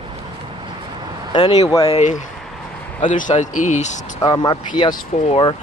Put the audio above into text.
Anyway, other side east, my PS4.